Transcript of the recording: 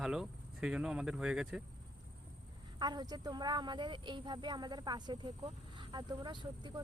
ভালো, সেই জন্য আমাদের হয়ে গেছে। আর হচ্ছে তোমরা আমাদের এইভাবে আমাদের পাশে থেকো। আর তোমরা সত্যি।